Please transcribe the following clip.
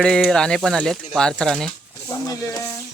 इकडे राणे पण आलेत, पार्थ राणे.